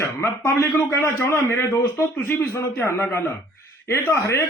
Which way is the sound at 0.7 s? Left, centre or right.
Centre.